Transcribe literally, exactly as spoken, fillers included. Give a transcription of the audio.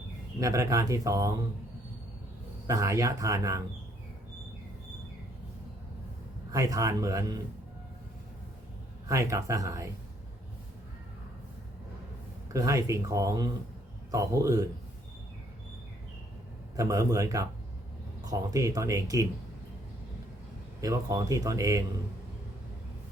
ในประการที่สอง สหายทานัง ให้ทานเหมือน ให้กับสหาย คือให้สิ่งของต่อผู้อื่น เสมอเหมือนกับ ของที่ตนเองกิน หรือว่าของที่ตนเอง